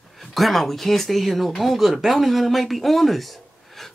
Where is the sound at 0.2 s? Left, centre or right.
Centre.